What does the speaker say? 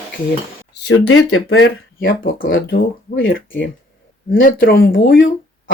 Сюди тепер я покладу огірки. Не тромбую.